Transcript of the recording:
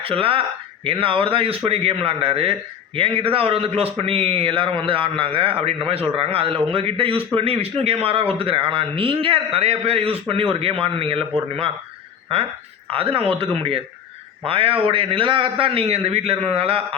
ஆக்சுவலாக என்ன அவர் தான் யூஸ் பண்ணி கேம் விளாண்டாரு, என்கிட்ட தான் அவர் வந்து க்ளோஸ் பண்ணி எல்லாரும் வந்து ஆடினாங்க அப்படின்ற மாதிரி சொல்கிறாங்க. அதில் உங்ககிட்ட யூஸ் பண்ணி விஷ்ணு கேம் ஆட ஒத்துக்கிறேன். ஆனால் நீங்கள் நிறைய பேர் யூஸ் பண்ணி ஒரு கேம் ஆடினீங்கல்ல பூர்ணிமா, அது நம்ம ஒத்துக்க முடியாது. மாயாவுடைய நிழலாகத்தான் நீங்கள் இந்த வீட்டில் இருந்ததுனால.